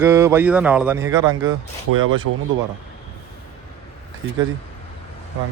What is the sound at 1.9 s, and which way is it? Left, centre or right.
Speech, right.